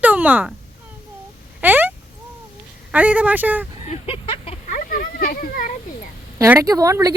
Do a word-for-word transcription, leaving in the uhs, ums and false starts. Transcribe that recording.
ഉമ്മ. ഏ, അതേതാ ഭാഷ? ഇടയ്ക്ക് ഫോൺ വിളിക്കും.